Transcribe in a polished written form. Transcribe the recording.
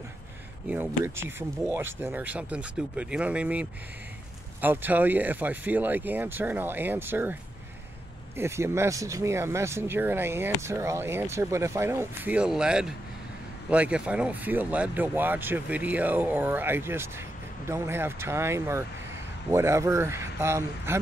You know, Richie from Boston or something stupid. You know what I mean? I'll tell you, if I feel like answering, I'll answer. If you message me on Messenger and I answer, I'll answer. But if I don't feel led, like if I don't feel led to watch a video or I just don't have time or whatever, I'm